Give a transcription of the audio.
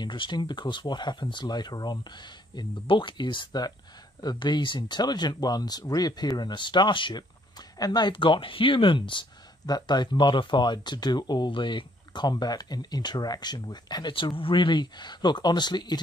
Interesting, because what happens later on in the book is that these intelligent ones reappear in a starship, and they've got humans that they've modified to do all their combat and interaction with. And it's a really, look, honestly, it